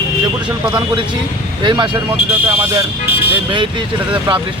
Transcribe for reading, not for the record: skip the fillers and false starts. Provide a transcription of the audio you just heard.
Deputation প্রদান করেছি। এই মাসের মধ্যে যাতে আমাদের যে মেরিট লিস্ট সেটা যাতে পাবলিশ।